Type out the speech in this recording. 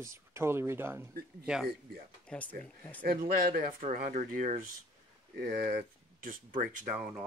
Totally redone. Yeah. Has to be. And lead after 100 years, it just breaks down.